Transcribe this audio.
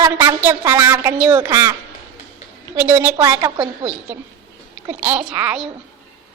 ลังตามเก็บสลามกันอยู่ค่ะ ไปดูในกวากับคุณปุ๋ยกัน คุณแอร์ช้าอยู่